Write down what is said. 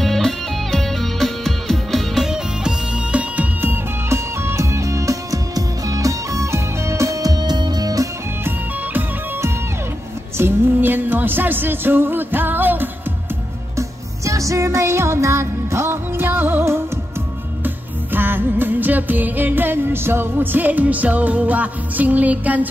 今年我30出头，就是没有男朋友。看着别人手牵手啊，心里感。